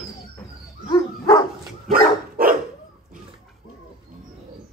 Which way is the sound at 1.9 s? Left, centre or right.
Right.